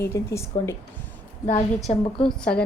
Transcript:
నీటిని తీసుకోండి. రాగి చెంబుకు సగం.